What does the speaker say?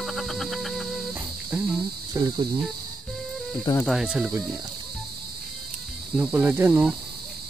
Ayun, sa likod niya. Punta na tayo sa likod niya. Ano pala dyan, oh.